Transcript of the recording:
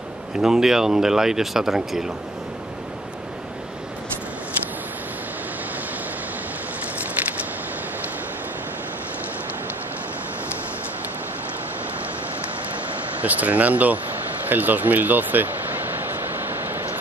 En un día donde el aire está tranquilo. Estrenando el 2012.